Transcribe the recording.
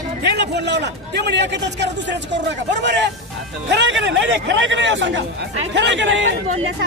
त्यांना फोन लावला, ते म्हणे एकाच करा, दुसऱ्याच करू नका. बरोबर आहे? खरं आहे का नाही? नाही नाही, खरं आहे का नाही सांगा, खरं आहे का नाही?